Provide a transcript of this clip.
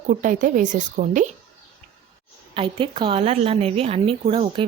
కుట్టు అయితే వేసేసుకోండి. అయితే కాలర్లు అనేవి అన్నీ కూడా ఒకే